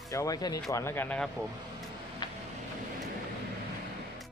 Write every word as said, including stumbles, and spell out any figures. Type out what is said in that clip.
เดี๋ยวไว้แค่นี้ก่อนแล้วกันนะครับผม